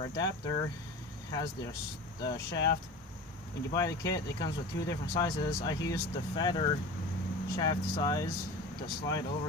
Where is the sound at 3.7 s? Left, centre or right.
Centre.